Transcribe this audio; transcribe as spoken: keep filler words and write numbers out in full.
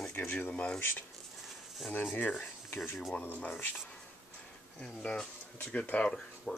It gives you the most. And then here, it gives you one of the most. And uh, it's a good powder. Works.